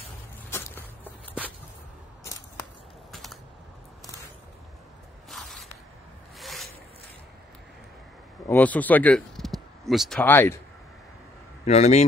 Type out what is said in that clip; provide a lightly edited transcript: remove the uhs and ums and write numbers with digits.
Almost looks like it was tied. You know what I mean?